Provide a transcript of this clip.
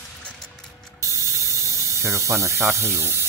这是换的刹车油。